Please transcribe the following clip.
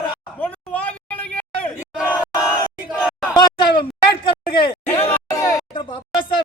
ಮನುವಾದಿಗಳಿಗೆ. Baba Saheb ಅಂಬೇಡ್ಕರ್ಗೆ, Baba Saheb.